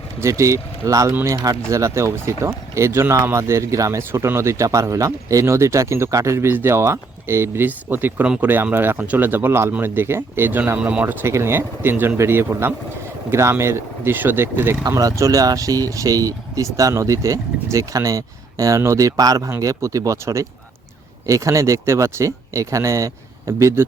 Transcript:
যেটি লালমনিরহাট জেলাতে অবস্থিত। এর জন্য আমাদের গ্রামে ছোট নদীটা পার হইলাম। এই নদীটা কিন্তু কাঠের ব্রিজ দেওয়া। এই ব্রিজ অতিক্রম করে আমরা এখন চলে যাব লালমনির দিকে। এই জন্য আমরা মোটরসাইকেল নিয়ে তিনজন বেরিয়ে পড়লাম। গ্রামের দৃশ্য দেখতে দেখতে আমরা চলে আসি সেই তিস্তা নদীতে, যেখানে নদীর পার ভাঙে প্রতি বছরে। এখানে দেখতে পাচ্ছি এখানে বিদ্যুৎ।